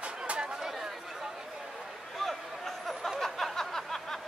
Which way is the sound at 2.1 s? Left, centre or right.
Centre.